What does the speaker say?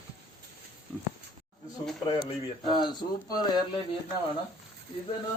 Super early Vietnam. Super early വിയറ്റ്നാമാണ്. ഇതിന്.